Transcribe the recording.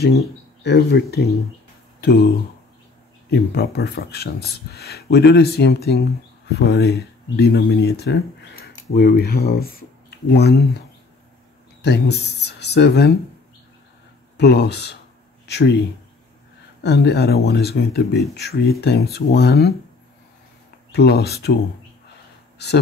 Everything to improper fractions. We do the same thing for the denominator, where we have 1 times 7 plus 3, and the other one is going to be 3 times 1 plus 2.